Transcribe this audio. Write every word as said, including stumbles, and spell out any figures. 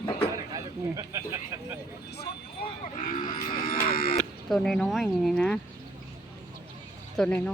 นี่ ตัวน้อยๆนี่นะ ตัวน้อยๆ